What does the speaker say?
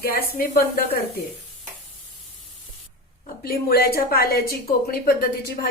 Gas मी बंद करते. आपली मुळ्याच्या पाल्याची कोकणी पद्धतीची भाजी.